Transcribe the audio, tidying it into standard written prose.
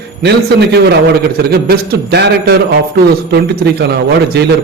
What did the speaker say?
நெல்சனுக்கே ஒரு அவார்டு கிடைச்சிருக்கு. Best director of 2023க்கான award Jailer.